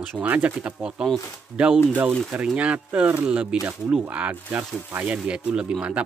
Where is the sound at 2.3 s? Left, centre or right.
Centre.